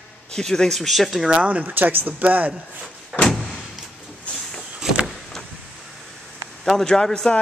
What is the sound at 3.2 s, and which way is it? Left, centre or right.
Door, centre.